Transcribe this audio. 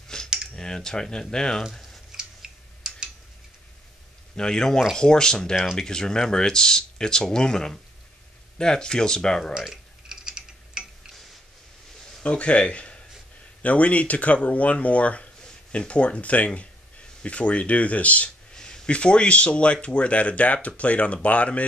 And tighten it down. Now you don't want to horse them down because remember it's aluminum. That feels about right. Okay, now we need to cover one more important thing before you do this. Before you select where that adapter plate on the bottom is,